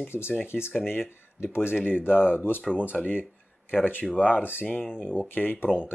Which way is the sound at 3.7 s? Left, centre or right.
Left.